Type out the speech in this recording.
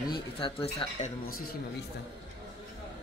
Está toda esta hermosísima vista.